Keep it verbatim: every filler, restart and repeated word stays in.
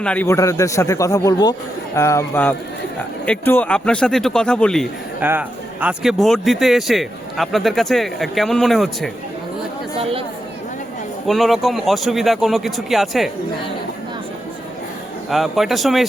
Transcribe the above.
নারী ভোটারদের সাথে কথা বলবো। আহ, আহ, একটু আপনার সাথে একটু কথা বলি। আহ, আজকে ভোট দিতে এসে আপনাদের কাছে কেমন মনে হচ্ছে? কোনো রকম অসুবিধা কোনো কিছু কি আছে? আহ, কয়টার সময়?